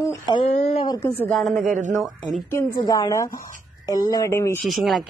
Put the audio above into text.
എല്ലാവർക്കും സുഖാണെന്ന് കരുതുന്നു. എനിക്കും സുഖാണ്. എല്ലാവരുടെയും വിശേഷങ്ങളൊക്കെ.